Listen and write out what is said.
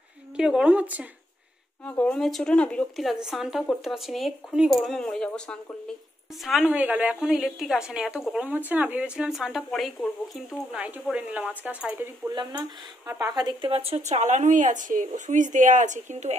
কিরে গরম হচ্ছে? আমার গরমের চোটে না বিরক্তি লাগছে, স্নানটাও করতে পারছি না, এক্ষুনি গরমে মরে যাবো স্নান করলেই। স্নান হয়ে গেল, এখনও ইলেকট্রিক আসেনি, এত গরম হচ্ছে না, ভেবেছিলাম স্নানটা পরেই করবো, কিন্তু নাইটি পরে নিলাম আজকে, আর শাড়ি টাড়ি পরলাম না। আর পাখা দেখতে পাচ্ছ চালানোই আছে, সুইচ দেয়া আছে, কিন্তু।